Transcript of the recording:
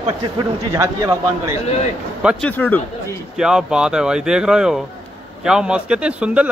25 feet ऊंची झांकी है भगवान गणेश की। 25 फीट, क्या बात है भाई, देख रहे हो क्या मस्त, कितनी सुंदर।